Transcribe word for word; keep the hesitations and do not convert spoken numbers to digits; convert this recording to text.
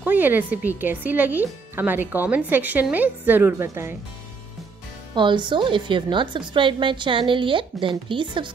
को ये रेसिपी कैसी लगी हमारे कमेंट सेक्शन में ज़रूर बताएं। Also, if you have not subscribed my channel yet, then please subscribe.